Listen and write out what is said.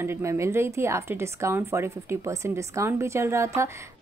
में मिल रही थी। After discount 40-50% discount भी चल रहा था।